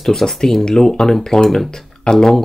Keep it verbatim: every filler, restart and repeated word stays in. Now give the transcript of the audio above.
To sustain low unemployment along.